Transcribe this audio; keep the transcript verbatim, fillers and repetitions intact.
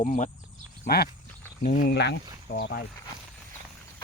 มหมด มา หนึ่งหลังต่อไป